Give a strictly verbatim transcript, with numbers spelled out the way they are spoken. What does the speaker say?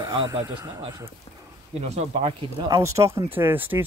Alba just now, actually. You know, it's not barricaded up. I was talking to Steve.